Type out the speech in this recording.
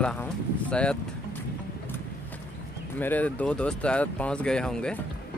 रहा हूँ, शायद मेरे दो दोस्त शायद पहुँच गए होंगे।